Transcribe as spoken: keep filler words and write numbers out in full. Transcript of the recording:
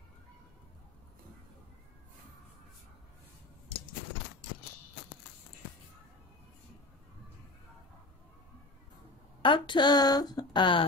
After uh,